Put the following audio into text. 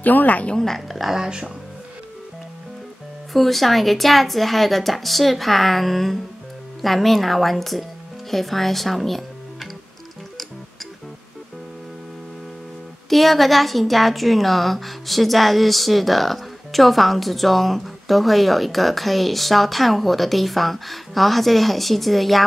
慵懒慵懒的拉拉熊。附上一个架子，还有个展示盘，蓝妹拿丸子可以放在上面。第二个大型家具呢，是在日式的旧房子中都会有一个可以烧炭火的地方，然后它这里很细致的压。